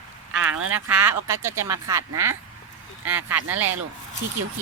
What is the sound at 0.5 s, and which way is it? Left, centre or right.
Speech, right.